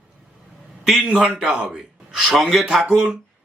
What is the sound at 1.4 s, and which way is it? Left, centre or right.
Speech, centre.